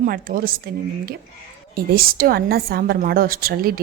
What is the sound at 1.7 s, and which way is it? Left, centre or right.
Speech, right.